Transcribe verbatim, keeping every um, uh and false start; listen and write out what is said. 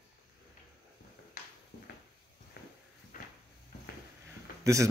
This is